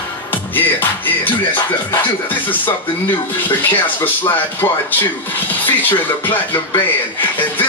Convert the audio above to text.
Yeah, do that stuff. Do it. This is something new, the Casper Slide Part 2, featuring the Platinum Band. And this